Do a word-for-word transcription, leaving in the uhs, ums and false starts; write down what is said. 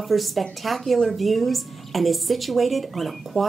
Offers spectacular views and is situated on a quiet